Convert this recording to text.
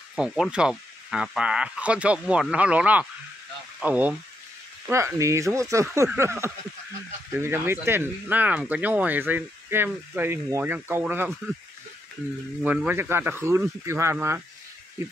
ของคนชอบหาป๋า คนชอบม่วนเนาะหลวงเนาะ ครับ ครับผม ว่าหนีสมมุติ ถึงจะมีเต้น น้ำก็ย้อยใส่แก้มใส่หัวอย่างเก่านะครับ เหมือนบรรยากาศตะคืนตี้ผ่านมา ตี้